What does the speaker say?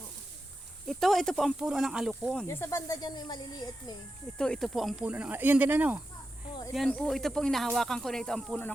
Ito po ang puno ng alukon. Yan sa banda dyan may maliliit may. Ito po ang puno ng, yan din ano. Oh, ito, Yan po, ito po ang hinahawakan ko na ito ang puno ng